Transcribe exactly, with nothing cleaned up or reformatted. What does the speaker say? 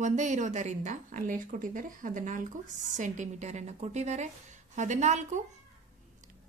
ಒಂದೇ ಇರೋದರಿಂದ ಅಲ್ಲಿ ಎಷ್ಟು ಕೊಟ್ಟಿದ್ದಾರೆ? ಹದಿನಾಲ್ಕು ಸೆಂಟಿಮೀಟರನ್ನು ಕೊಟ್ಟಿದ್ದಾರೆ. ಹದಿನಾಲ್ಕು.